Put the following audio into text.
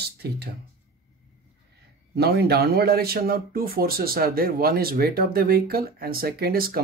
Theta. Now in downward direction, now two forces are there. One is weight of the vehicle and second is